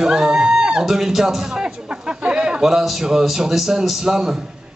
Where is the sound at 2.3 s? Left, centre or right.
Right.